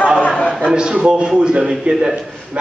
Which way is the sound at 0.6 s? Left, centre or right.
Right.